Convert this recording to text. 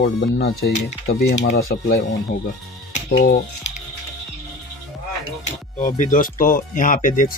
Volt बनना चाहिए, तभी हमारा सप्लाई ऑन होगा। तो अभी दोस्तों यहाँ पे देख।